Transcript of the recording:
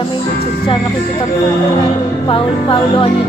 Aming YouTube channel. Nakikita po Paulo.